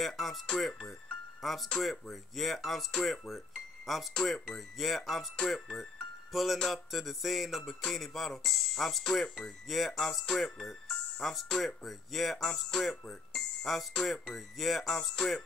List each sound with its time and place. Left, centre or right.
0.0 s speech: centre